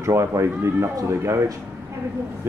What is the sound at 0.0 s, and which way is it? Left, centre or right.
Speech, right.